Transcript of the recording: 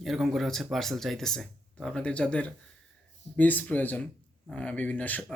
এরকম করে হচ্ছে পার্সেল চাইতেছে। তো আপনাদের যাদের বীজ প্রয়োজন, বিভিন্ন।